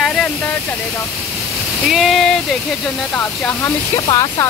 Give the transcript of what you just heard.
अरे अंदर चले जाओ। ये देखिए जन्नत आबशार, हम इसके पास आ।